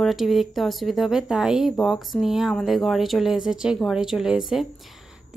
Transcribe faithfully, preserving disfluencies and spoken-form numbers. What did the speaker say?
ওরা টিভি দেখতে অসুবিধা হবে, তাই বক্স নিয়ে আমাদের ঘরে চলে এসেছে। ঘরে চলে এসে।